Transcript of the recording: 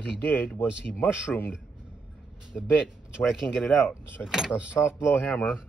What he did was he mushroomed the bit to where I can get it out. So I took a soft blow hammer.